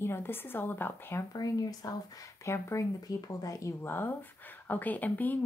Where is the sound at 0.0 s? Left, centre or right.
Left.